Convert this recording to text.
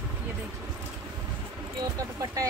ये देखिए प्योर का दुपट्टा।